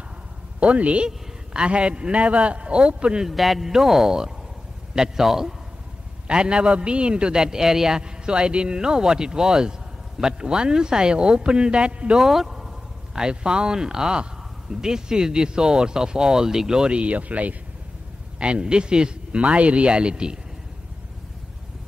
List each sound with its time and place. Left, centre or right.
0.6 s a man's voice: right
3.3 s a man's voice: centre
6.2 s a man's voice: centre
12.2 s a man's voice: centre; by 17.6 s right
18.4 s a man's voice: centre